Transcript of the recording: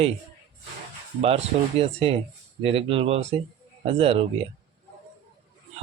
1200 રૂપિયા છે, જે રેગ્યુલર ભાવ છે 1000 રૂપિયા.